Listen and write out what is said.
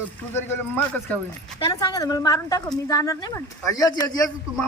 तू जर गेलो मग कसं काय होईल? त्यांना सांगितलं मला मारून टाकू, मी जाणार नाही म्हण. याच याच याच तू.